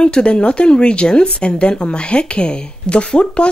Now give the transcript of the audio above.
To the northern regions and then Omaheke. The food